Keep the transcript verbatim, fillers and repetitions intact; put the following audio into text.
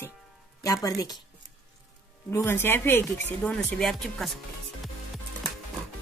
यहाँ पर देखिए, ग्लूगन से या फेविक्विक से, दोनों से भी आप चिपका सकते हैं।